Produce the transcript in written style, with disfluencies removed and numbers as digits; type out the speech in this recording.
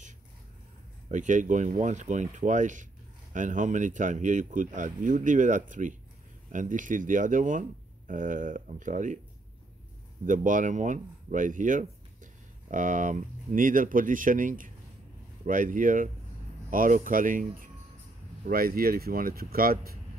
Okay, going once, going twice, and how many times. Here you could add. You leave it at 3. And this is the other one. I'm sorry, the bottom one right here. Needle positioning right here. Auto cutting right here if you wanted to cut.